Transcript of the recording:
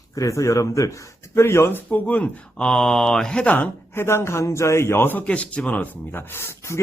그래서 여러분들 특별히 연습곡은 해당 강좌에 6개씩 집어넣었습니다. 2개.